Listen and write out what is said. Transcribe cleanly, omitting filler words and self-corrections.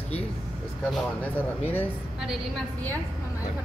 Gil, es Carla Vanessa Ramírez. Areli Macías, mamá de.